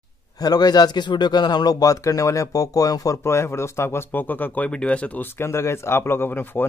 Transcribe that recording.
Hello guys, आज की इस वीडियो के अंदर हम लोग बात करने वाले हैं पोको M4 Pro या फिर दोस्तों आपके पास पोको का कोई भी डिवाइस है तो उसके अंदर गाइस आप लोग अपने फोन।